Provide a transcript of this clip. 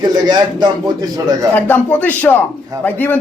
লেগে একদম 2500 টাকা। একদম 2500। ভাই দিবেন।